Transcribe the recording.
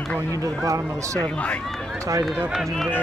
Going into the bottom of the seventh, tied it up and into